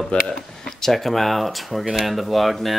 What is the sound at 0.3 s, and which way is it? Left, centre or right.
Speech, centre.